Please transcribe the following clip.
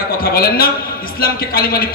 কথা বলেন না, ইসলামকে কালিমালিপ্ত।